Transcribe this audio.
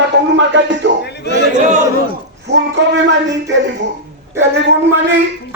কোন মার্কা দিত? ফুলকপি মানে টেলিফোন, টেলিফোন মানে।